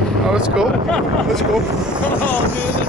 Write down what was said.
Oh, that's cool. That's cool. Oh, dude.